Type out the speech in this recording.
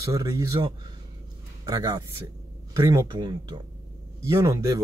Sorriso. Ragazzi, primo punto, io non devo